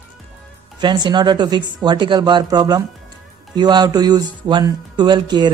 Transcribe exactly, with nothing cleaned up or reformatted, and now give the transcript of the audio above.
Friends, in order to fix vertical bar problem, you have to use one twelve K.